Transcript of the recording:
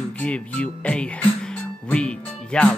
Give you a reality.